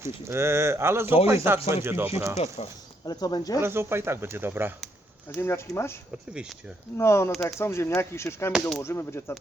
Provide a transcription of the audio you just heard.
Ale zupa i To jest zapisane w tak będzie dobra. 50 klatkach. Ale co będzie? Ale zupa i tak będzie dobra. A ziemniaczki masz? Oczywiście. No to jak są ziemniaki, szyszkami dołożymy, będzie.